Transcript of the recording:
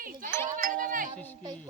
আছিস কি?